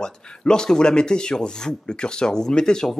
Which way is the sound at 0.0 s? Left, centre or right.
Centre.